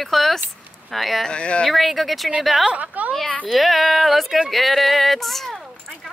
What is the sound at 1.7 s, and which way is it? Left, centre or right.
Speech, centre.